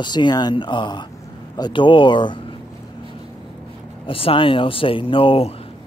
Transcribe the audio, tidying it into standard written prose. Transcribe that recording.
See on a door a sign that'll say no.